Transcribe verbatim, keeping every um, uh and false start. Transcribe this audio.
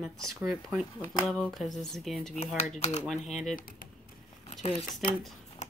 At the screw it point of level, because this is getting to be hard to do it one-handed to an extent.